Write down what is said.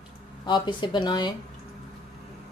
आप इसे बनाएं।